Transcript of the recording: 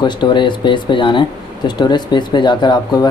Storage space पे जाना है। तो स्टोरेज स्पेस पे जाकर आपको।